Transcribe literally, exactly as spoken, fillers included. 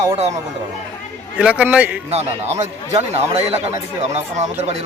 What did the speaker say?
ওটা আমরা বলতে পারবো না। এলাকার নাই? না না না, আমরা জানি না, আমরা এই এলাকার না দেখি, আমরা আমরা- আমাদের বাড়ি।